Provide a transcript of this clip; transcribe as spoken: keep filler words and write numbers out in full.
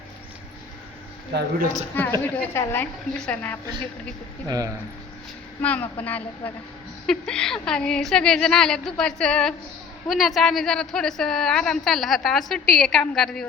Video. हा, video चाललाय, दिसना आपण इकडे इकडे. मामा पण आल्यात बघा आणि सगळेजण आल्यात. दुपारचं उन्हाचं आम्ही जरा थोडंसं आराम चालला होता. आज सुट्टी आहे, कामगार दिवस.